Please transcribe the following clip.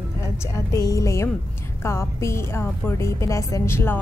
തേയിലയും കാപ്പി പൊടി, പിന്നെ എസെൻഷ്യൽ.